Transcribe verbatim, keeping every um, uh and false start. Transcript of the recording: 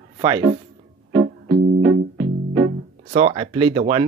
five. So I play the one.